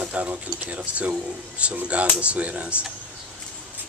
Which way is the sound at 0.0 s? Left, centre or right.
Right.